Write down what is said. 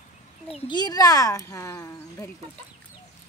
गिरा। हाँ, very good.